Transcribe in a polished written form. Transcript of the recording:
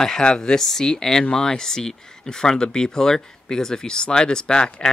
I have this seat and my seat in front of the B pillar because if you slide this back,